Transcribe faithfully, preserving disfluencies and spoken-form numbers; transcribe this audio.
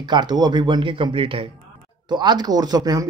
Car, तो वो अभी बन के कंप्लीट है। तो आज के वर्कशॉप में हम।